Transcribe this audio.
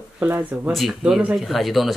Palazzo जी दोनों side. हाँ जी, दोनों।